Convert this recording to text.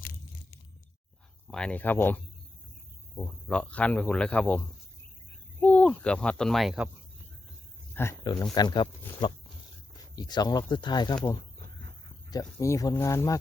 หมายนี่ครับผม โอ้เลาะขั้นไปหุ่นเลยครับผม โอ้เกือบฮอดต้นไม้ครับ ให้ลุ้นน้ำกันครับล็อก อีกสองล็อกสุดท้ายครับผม จะมีผลงานมาก